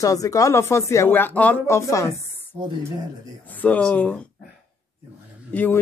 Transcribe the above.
Because all of us here, we are all orphans. So you will.